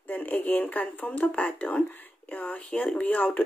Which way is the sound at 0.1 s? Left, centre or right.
Left.